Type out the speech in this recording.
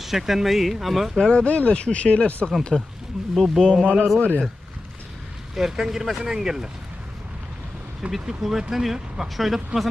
Çiçeklenme iyi ama Fena değil de şu şeyler sıkıntı. Bu boğmalar var ya. Erken girmesini engeller. Şimdi bitki kuvvetleniyor. Bak şöyle tutmasını.